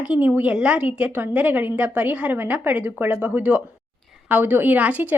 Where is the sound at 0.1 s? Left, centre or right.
Right.